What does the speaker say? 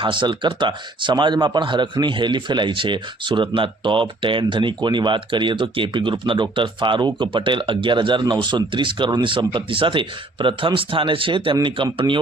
હાંસલ કરતા સમાજમાં પણ હરખની હેલી ફેલાઈ છે. સુરતના ટોપ 10 ધનિકોની વાત કરીએ તો કેપી ગ્રુપના ડોક્ટર ફારૂક પટેલ 11,930 કરોડની સંપત્તિ સાથે પ્રથમ સ્થાને છે. તેમની કંપનીઓ.